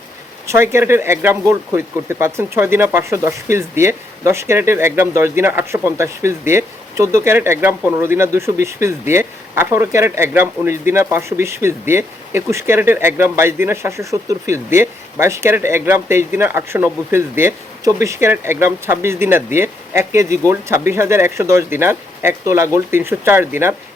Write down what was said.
6 ক্যারেটের 1 গ্রাম গোল্ড খরিদ করতে পারছেন 6 দিনার 510 ফিলস দিয়ে, 10 ক্যারেটের 1 গ্রাম 10 দিনার 850 ফিলস দিয়ে, 14 ক্যারেট 1 গ্রাম 15 দিনার 220 ফিলস দিয়ে, 18 ক্যারেট 1 গ্রাম 19 দিনার 520 ফিলস দিয়ে, 21 ক্যারেটের 1 গ্রাম 22 দিনার 770 ফিলস দিয়ে, 22 ক্যারেট 1 গ্রাম 23 দিনার 890 ফিলস দিয়ে, 24 ক্যারেট 1 গ্রাম 26 দিনার দিয়ে 1 কেজি গোল্ড 26,110 দিনার, 1 তোলা গোল্ড 304 দিনার।